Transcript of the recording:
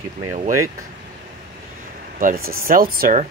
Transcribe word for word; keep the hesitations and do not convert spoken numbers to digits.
Keep me awake. But it's a seltzer.